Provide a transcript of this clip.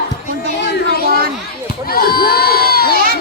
คนต้องวิ่งเข้าบอล